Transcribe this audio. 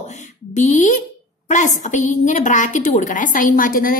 B plus, അപ്പൊ ഈ ഇങ്ങനെ ബ്രാക്കറ്റ് കൊടുക്കണേ, സൈൻ മാറ്റുന്നത്.